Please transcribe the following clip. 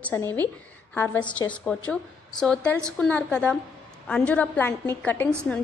అనేవి హార్వెస్ట్ చేసుకోవచ్చు. సో తెలుసుకున్నారు కదా, అంజూరా ప్లాంట్ని కటింగ్స్ నుంచి.